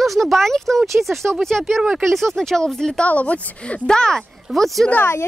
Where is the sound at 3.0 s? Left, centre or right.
Left.